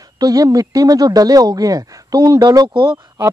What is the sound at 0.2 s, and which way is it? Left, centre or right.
Speech, right.